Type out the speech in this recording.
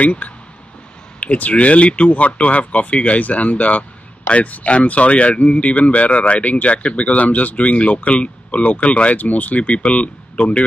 Drink. It's really too hot to have coffee, guys, and I'm sorry I didn't even wear a riding jacket because I'm just doing local rides. Mostly people don't even